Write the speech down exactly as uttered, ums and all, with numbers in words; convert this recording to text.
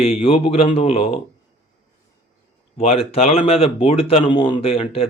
యోబు గ్రంథంలో వారి తలల మీద బోడితనము ఉంది అంటే.